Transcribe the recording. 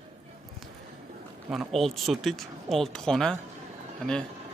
Mana 6 sotik, 6 xona, ya'ni.